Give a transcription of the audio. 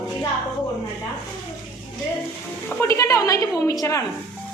ഇത് അപ്പ കൊടുന്നല്ല. ഇത് പൊട്ടിക്കണ്ട, ഒന്നായിട്ട് പോകും, മിച്ചറാണ്.